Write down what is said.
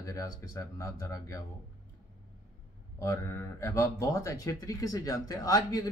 रियाज के सर ना धरा गया हो। और अहबाब बहुत अच्छे तरीके से जानते हैं। आज भी अगर।